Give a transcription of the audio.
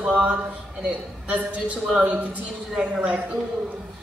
Vlog and it doesn't do too well, you continue to do that and you're like, ooh,